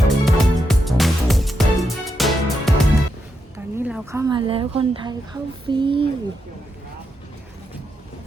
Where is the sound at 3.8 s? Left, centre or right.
Centre.